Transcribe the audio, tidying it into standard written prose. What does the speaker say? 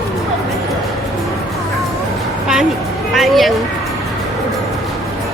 ปลาเอียง